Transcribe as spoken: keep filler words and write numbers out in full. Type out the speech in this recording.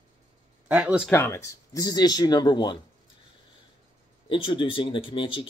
Atlas Comics. This is issue number one. Introducing the Comanche.